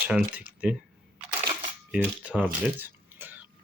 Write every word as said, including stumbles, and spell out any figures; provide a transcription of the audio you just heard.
Çentikli bir tablet.